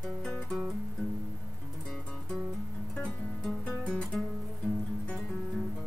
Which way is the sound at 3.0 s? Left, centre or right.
Centre.